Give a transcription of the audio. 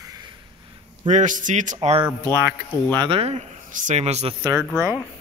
Rear seats are black leather, same as the third row.